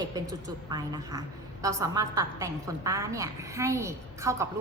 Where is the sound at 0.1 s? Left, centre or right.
Centre.